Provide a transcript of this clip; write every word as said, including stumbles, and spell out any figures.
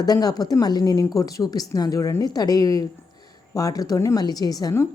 అర్థం కాకపోతే మళ్ళీ నేను ఇంకోటి చూపిస్తున్నాను చూడండి. తడి వాటర్తోనే మళ్ళీ చేశాను.